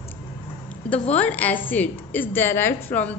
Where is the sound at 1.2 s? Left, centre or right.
Centre.